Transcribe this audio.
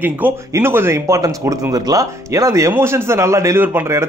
மேக்கிங்க்கும் இன்னும் கொஞ்சம் இம்பார்ட்டன்ஸ் கொடுத்துருந்துருக்கலாம். ஏன்னா அந்த எமோஷன்ஸை நல்லா டெலிவர் பண்ற இடத்துல.